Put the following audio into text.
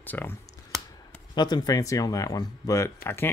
So nothing fancy on that one, but I can't